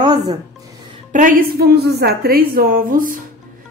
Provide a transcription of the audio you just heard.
Para isso, vamos usar 3 ovos.